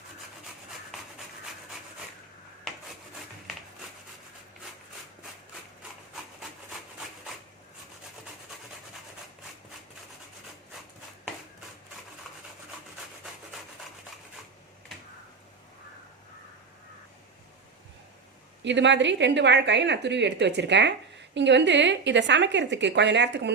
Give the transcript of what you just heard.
இது மாதிரி 2 வாழைக்காயும் நான் துருவி எடுத்து வச்சுருக்கேன். நீங்கள் வந்து இதை சமைக்கிறதுக்கு கொஞ்சம் நேரத்துக்கு.